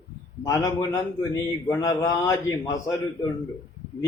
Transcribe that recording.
మనమునందు నీ గుణరాజి మసలుతుండు.